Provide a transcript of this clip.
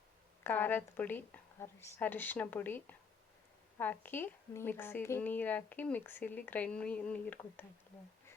ಖಾರದ ಪುಡಿ, ಅರಿಶಿನ ಪುಡಿ ಹಾಕಿ ಮಿಕ್ಸಿ ನೀರು ಹಾಕಿ ಮಿಕ್ಸಿಲಿ ಗ್ರೈಂಡ್, ನೀರು ಗೊತ್ತಾಗಲ್ಲ.